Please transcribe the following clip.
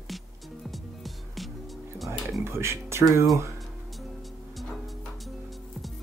Go ahead and push it through.